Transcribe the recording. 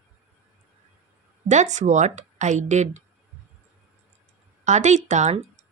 That's what I did. அதைத்தான்.